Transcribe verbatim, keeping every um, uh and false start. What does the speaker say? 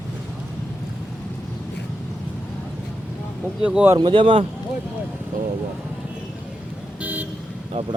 મૂકીએ ગોવાર, મજામાં? તો આપણા.